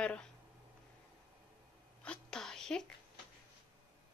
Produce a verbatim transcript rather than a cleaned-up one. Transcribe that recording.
What the heck?